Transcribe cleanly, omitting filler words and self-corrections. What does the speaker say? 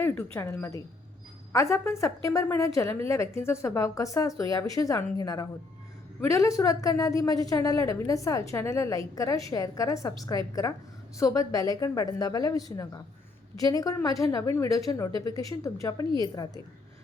YouTube चॅनलमध्ये. आज आपण सप्टेंबर महिन्यात जन्मलेल्या व्यक्तींचा स्वभाव कसा असतो याविषयी जाणून घेणार आहोत. व्हिडिओला सुरुवात करण्याआधी माझ्या चॅनलला नवीन असाल, चॅनलला लाईक करा, शेअर करा, सबस्क्राईब करा, सोबत bell icon button दाबायला विसरू नका, जेणेकरून माझ्या नवीन व्हिडिओचे नोटिफिकेशन तुमच्या पण येत राहतील.